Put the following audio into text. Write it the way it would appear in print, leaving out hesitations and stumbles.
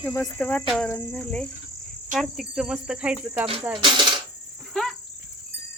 मस्त वातावरण झाले. कार्तिकचं मस्त खायचं काम चालू.